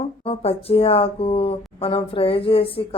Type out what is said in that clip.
పచ్చి ఆకు మనం ఫ్రై చేసి.